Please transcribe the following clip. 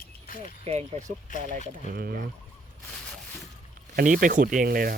ก็แกงไปซุปไปอะไรก็ได้ อืม อันนี้ไปขุดเองเลยนะ